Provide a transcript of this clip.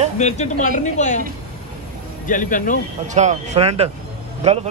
मिर्च टमाटर नहीं पाया, जैलीपैनो। अच्छा, फ्रेंड, गर्लफ्रेंड।